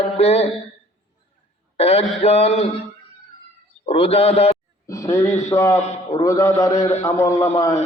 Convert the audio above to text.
থাকবে একজন রোজাদার, সেই সব রোজাদারের আমলনামায়।